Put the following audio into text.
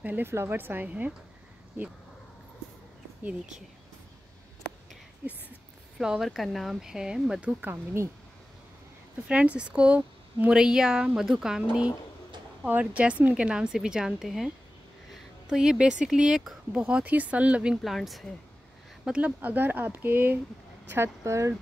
पहले फ्लावर्स आए हैं। ये देखिए, इस फ्लावर का नाम है मधुकामिनी। तो फ्रेंड्स, इसको मुरैया, मधुकामिनी और जैस्मिन के नाम से भी जानते हैं। तो ये बेसिकली एक बहुत ही सन लविंग प्लांट्स है। मतलब अगर आपके छत पर